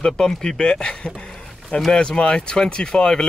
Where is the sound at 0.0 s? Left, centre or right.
Centre.